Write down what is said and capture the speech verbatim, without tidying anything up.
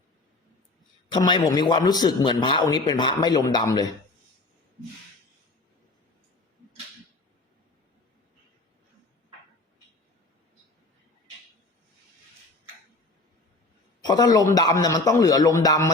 ทำไมผมมีความรู้สึกเหมือนพระองค์นี้เป็นพระไม่ลมดำเลย เพราะถ้าลมดำเนี่ยมันต้องเหลือลมดำ